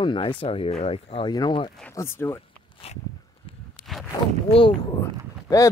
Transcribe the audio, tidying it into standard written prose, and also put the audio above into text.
Nice out here. Like, oh, you know what? Let's do it. Oh, whoa. Babe.